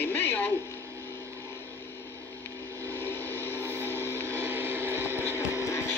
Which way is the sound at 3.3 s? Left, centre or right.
Left.